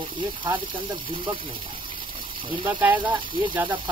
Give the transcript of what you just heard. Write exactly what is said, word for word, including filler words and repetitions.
ये खाद के अंदर बिंबक नहीं आएगा, बिंबक आएगा ये ज्यादा।